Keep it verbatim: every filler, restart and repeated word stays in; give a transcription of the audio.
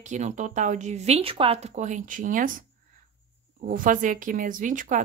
Aqui no total de vinte e quatro correntinhas. Vou fazer aqui minhas vinte e quatro.